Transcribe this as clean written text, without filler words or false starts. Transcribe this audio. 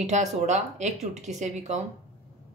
मीठा सोडा एक चुटकी से भी कम।